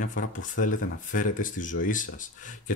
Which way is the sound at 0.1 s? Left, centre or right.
Centre.